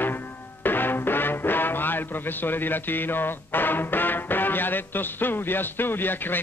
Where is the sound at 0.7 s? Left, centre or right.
Left.